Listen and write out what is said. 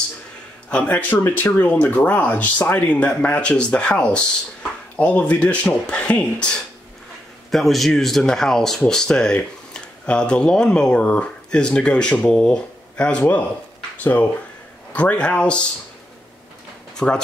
Extra material in the garage, siding that matches the house. All of the additional paint that was used in the house will stay. The lawnmower is negotiable as well. So great house. Forgot to